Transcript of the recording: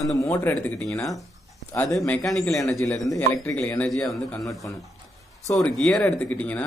வந்து மோட்டர் எடுத்துக்கிட்டிங்கன்னா அது மெக்கானிக்கல் எனர்ஜிலேருந்து எலக்ட்ரிக்கல் எனர்ஜியாக வந்து கன்வெர்ட் பண்ணும். ஸோ ஒரு கியர் எடுத்துக்கிட்டிங்கன்னா